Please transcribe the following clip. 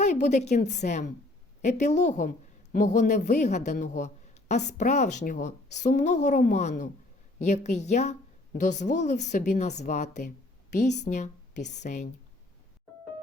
Хай буде кінцем, епілогом мого невигаданого, а справжнього сумного роману, який я дозволив собі назвати «Пісня пісень».